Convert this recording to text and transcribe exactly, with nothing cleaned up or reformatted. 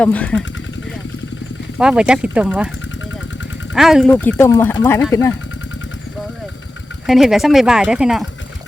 ว่าบ่จักขี้ตมวะ อ้าวลูกขี้ตมบ่บ่ให้มันขึ้นมา บ่เลย เพิ่นเฮ็ดแบบซ้ำบ่ายๆได้อพี่น้อง.